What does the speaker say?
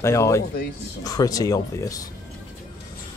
They are pretty obvious.